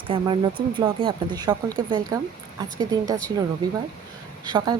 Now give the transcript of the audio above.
আমার নতুন ব্লগে আপনাদের সকলকে welcome. আজকে দিনটা ছিল রবিবার। সকাল।